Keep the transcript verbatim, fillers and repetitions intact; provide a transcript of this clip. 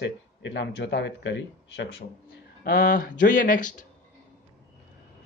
એટલે આમ જોતાવેત કરી શકશો. જોઈએ નેક્સ્ટ.